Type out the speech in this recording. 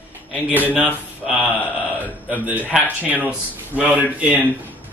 And get enough of the hat channels welded in.